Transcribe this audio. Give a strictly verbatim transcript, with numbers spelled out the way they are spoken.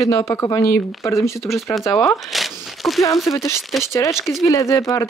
Jedno opakowanie i bardzo mi się to dobrze sprawdzało. Kupiłam sobie też te ściereczki z Vileda.